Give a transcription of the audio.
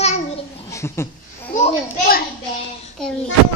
Baby.